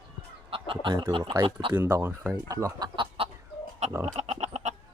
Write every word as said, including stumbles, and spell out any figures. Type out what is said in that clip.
Tụi này tụi cái cứ tương đầu cái lo. Lo.